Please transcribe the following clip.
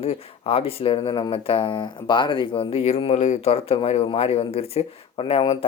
ஆஃபீஸில் இருந்து நம்ம பாரதிக்கு வந்து இருமல் துரத்துற மாதிரி ஒரு மாதிரி வந்துருச்சு. உடனே அவங்க.